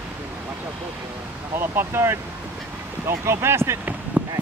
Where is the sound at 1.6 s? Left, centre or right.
Right.